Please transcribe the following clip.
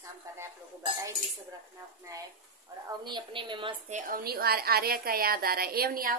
काम करना है, आप लोगों को बताइए भी सब रखना उखना है। और अवनी अपने में मस्त है, अवनी आर्या का याद आ रहा है। ए अवनी आओ।